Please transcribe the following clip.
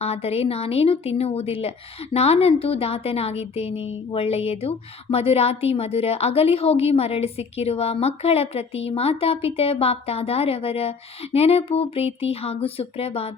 ಆದರೆ ನಾನೇನು ತಿನ್ನುವುದಿಲ್ಲ. ನಾನಂತೂ ದಾತನಾಗಿದ್ದೇನೆ. ಒಳ್ಳೆಯದು. ಮಧುರಾತಿ ಮಧುರ ಅಗಲಿ ಹೋಗಿ ಮರಳಿ ಸಿಕ್ಕಿರುವ ಮಕ್ಕಳ ಪ್ರತಿ ಮಾತಾಪಿತ ಬಾಪ್ದಾದಾರವರ ನೆನಪು, ಪ್ರೀತಿ ಹಾಗೂ ಸುಪ್ರಭಾತ.